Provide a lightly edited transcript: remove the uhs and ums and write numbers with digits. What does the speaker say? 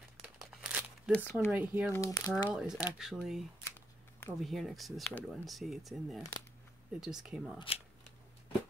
This one right here, the little pearl, is actually over here next to this red one. See, it's in there. It just came off.